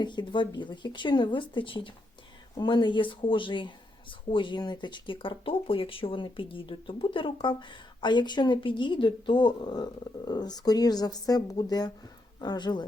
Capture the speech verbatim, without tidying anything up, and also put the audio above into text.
І два білих. Якщо не вистачить, у мене є схожі, схожі ниточки картопу, якщо вони підійдуть, то буде рукав, а якщо не підійдуть, то, скоріш за все, буде жилет.